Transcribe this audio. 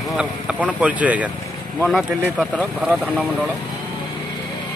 ଆପଣ ପରିଚୟ ଆଜ୍ଞା? ମୋ ନାଁ ଦିଲ୍ଲୀପ ପାତ୍ର, ଘର ଧାନମଣ୍ଡଳ।